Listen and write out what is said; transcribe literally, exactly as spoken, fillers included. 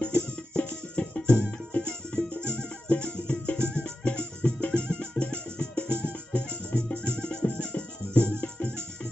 (no speech)